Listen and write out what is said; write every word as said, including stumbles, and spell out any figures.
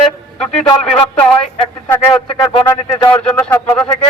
দুটি দল বিভক্ত হয়, একটি থাকে হচ্ছে কার বনানীতে যাওয়ার জন্য সাতমাথা থেকে।